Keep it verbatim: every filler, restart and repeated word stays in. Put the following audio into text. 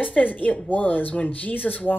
Just as it was when Jesus walked